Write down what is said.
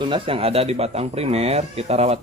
Tunas yang ada di batang primer kita rawat.